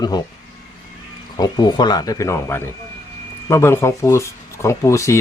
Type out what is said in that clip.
06 ของปูโคราชได้อพี่น้องบาดนี้ มาเบิ่งของปู